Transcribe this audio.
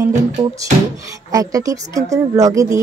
Maintain করছি। একটা tips কিন্তু আমি ব্লগে দিয়ে।